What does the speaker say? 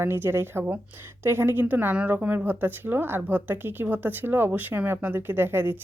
নিজেরাই খাবো। তো এখানে কিন্তু নানা রকমের ভর্তা ছিল, আর ভর্তা কী কী ভর্তা ছিল অবশ্যই আমি আপনাদেরকে দেখাই দিচ্ছি।